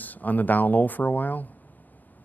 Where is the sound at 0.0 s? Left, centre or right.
Left.